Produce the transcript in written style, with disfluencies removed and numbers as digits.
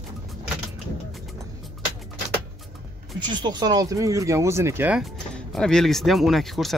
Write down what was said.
396 ming yurgan o'ziniki. Mana belgisida ham 12 ko'rsatdi.